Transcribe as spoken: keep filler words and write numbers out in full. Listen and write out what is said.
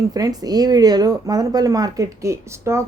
Friends, ఈ వీడియోలో మదనపల్లి మార్కెట్కి స్టాక్.